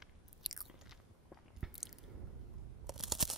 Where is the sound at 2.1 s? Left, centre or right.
Right.